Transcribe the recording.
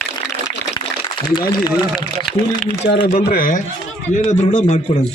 ಹಾಗಾಗಿ ಸ್ಕೂಲಿನ ವಿಚಾರ ಬಂದರೆ ಏನಾದರೂ ಕೂಡ ಮಾಡ್ಕೊಡೋಣ.